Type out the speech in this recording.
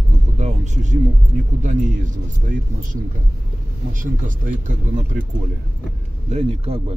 Ну куда он всю зиму никуда не ездил. Стоит машинка. Машинка стоит как бы на приколе. Да и не как бы.